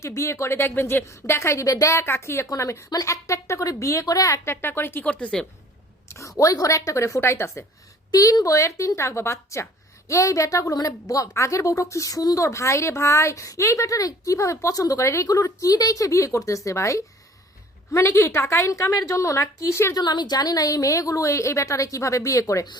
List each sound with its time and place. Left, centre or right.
0.0 s a woman's voice: left
4.4 s speech: left
5.0 s a woman's voice: centre
6.1 s a woman's voice: left
8.1 s a woman's voice: left
20.0 s a woman's voice: left